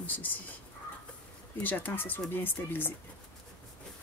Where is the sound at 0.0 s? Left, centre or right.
Left.